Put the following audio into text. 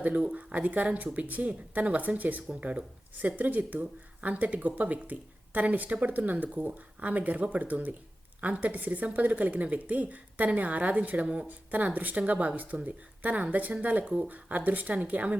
బదులు అధికారం చూపించి తన వశం చేసుకుంటాడు. శత్రుజిత్తు అంతటి గొప్ప వ్యక్తి. తనని ఇష్టపడుతున్నందుకు ఆమె గర్వపడుతుంది. అంతటి సిరి సంపదలు కలిగిన వ్యక్తి తనని ఆరాధించడము తన అదృష్టంగా భావిస్తుంది. తన అందచందాలకు, అదృష్టానికి ఆమె.